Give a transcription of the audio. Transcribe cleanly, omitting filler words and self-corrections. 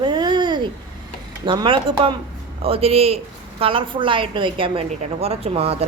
മതി. നമ്മൾക്കിപ്പം ഒത്തിരി കളർഫുള്ളായിട്ട് വെക്കാൻ വേണ്ടിയിട്ടാണ് കുറച്ച് മാത്രം.